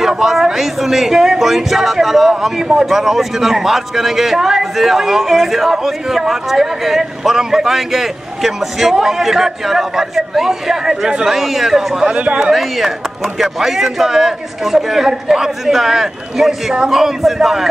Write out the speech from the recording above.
आवाज़ नहीं सुनी तो इंशाअल्लाह ताला हम गवर्नर हाउस की तरफ मार्च करेंगे, वज़ीर हाउस की तरफ मार्च करेंगे और हम बताएंगे कि मसीह कौम की बेटियां लावारिस नहीं है, नहीं है, लावारिस नहीं है। उनके भाई जिंदा है, उनके बाप जिंदा है, उनकी कौम जिंदा है।